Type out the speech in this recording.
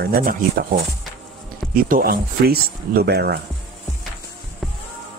Na nakita ko. Ito ang Frist Lobera.